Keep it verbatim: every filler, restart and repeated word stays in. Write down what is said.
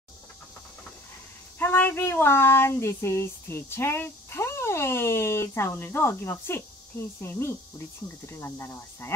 Hello everyone, this is Teacher Tay. 자, 오늘도 어김없이 테이쌤이 우리 친구들을 만나러 왔어요.